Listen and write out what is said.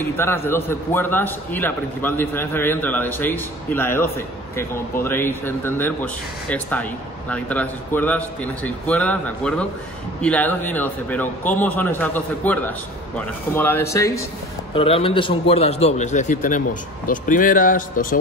Guitarras de 12 cuerdas y la principal diferencia que hay entre la de 6 y la de 12, que como podréis entender, pues está ahí. La guitarra de 6 cuerdas tiene 6 cuerdas, ¿de acuerdo? Y la de 12 tiene 12, pero ¿cómo son esas 12 cuerdas? Bueno, es como la de 6, pero realmente son cuerdas dobles, es decir, tenemos dos primeras, dos segundas.